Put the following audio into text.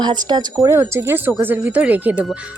ভাঁজ টাজ করে হচ্ছে গিয়ে শোকেসের ভিতর রেখে দেবো।